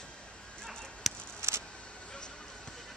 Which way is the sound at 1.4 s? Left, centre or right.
Right.